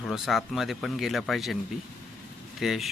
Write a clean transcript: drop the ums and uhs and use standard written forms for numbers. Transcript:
थोडंसं आतमध्ये पण गेलं पाहिजे बी. ते.